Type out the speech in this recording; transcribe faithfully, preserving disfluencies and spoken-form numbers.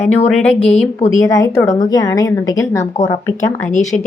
നൂറയുടെ game പുതിയതായി തുടങ്ങുകയാണ് എന്നുണ്ടെങ്കിൽ നമുക്ക് ഉറപ്പിക്കാം അനീഷിന്റെ.